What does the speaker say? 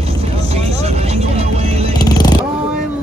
Oh, I